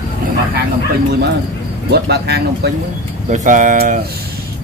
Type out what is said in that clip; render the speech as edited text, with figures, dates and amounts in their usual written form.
បើកហាងនំពេញមួយមកវត្តបើកហាងនំពេញមួយ ដោយសារ។